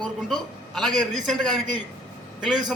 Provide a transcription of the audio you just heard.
కోరుకుంటూ, అలాగే రీసెంట్గా ఆయనకి తెలుగుదేశం.